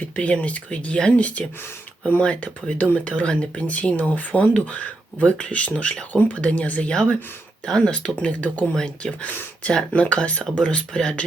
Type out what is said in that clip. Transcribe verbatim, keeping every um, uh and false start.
Підприємницької діяльності ви маєте повідомити органи пенсійного фонду виключно шляхом подання заяви та наступних документів. Це наказ або розпорядження.